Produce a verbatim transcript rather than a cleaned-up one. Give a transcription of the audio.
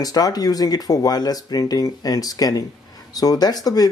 And start using it for wireless printing and scanning. So that's the way.